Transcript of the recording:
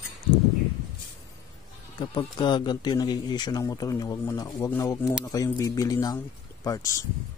Kapag ka ganito yung naging issue ng motor nyo, wag na wag muna kayong bibili ng parts.